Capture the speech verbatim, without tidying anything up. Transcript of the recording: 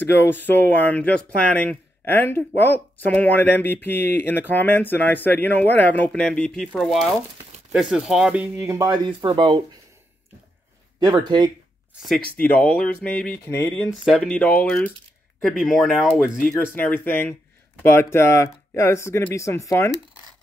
Ago, so I'm just planning, and well, someone wanted M V P in the comments, and I said, you know what, I haven't opened M V P for a while. This is hobby. You can buy these for about, give or take, sixty dollars maybe, Canadian, seventy dollars. Could be more now with Zegras and everything. But, uh, yeah, this is gonna be some fun.